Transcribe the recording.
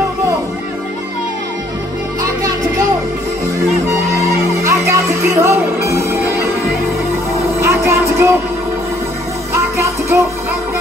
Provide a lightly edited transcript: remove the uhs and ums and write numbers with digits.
No more. I got to go. I got to get home. I got to go. I got to go.